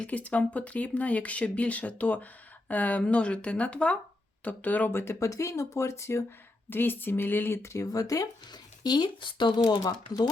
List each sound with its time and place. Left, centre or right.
0.0 s speech: centre; by 6.2 s left
6.7 s speech: left
8.8 s speech: left
9.6 s speech: left